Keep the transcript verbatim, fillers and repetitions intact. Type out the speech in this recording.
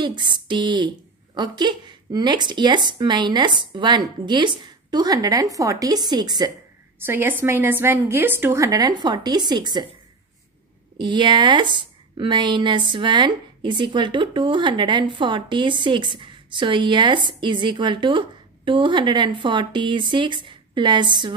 sixty. Okay. Next, S minus one gives two hundred forty-six. So S minus one gives two hundred forty-six. S minus one is equal to two hundred forty-six. So S is equal to two hundred forty-six plus